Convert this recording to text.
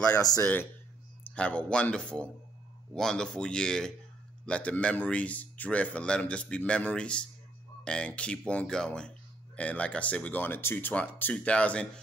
Like I said, have a wonderful, wonderful year. Let the memories drift and let them just be memories and keep on going. And like I said, we're going to 2000.